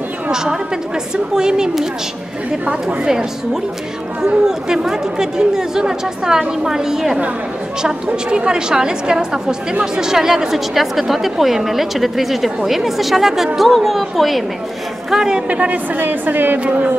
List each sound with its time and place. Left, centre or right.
1.1 s speech: centre
4.2 s a woman's voice: centre
15.4 s a woman's voice: right
16.5 s speech: right